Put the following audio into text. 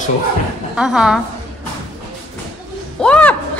Ага. О!